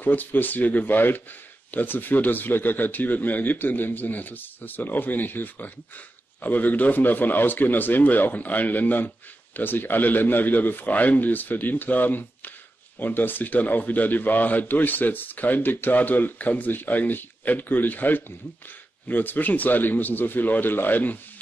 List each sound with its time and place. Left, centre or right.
0.0 s speech: left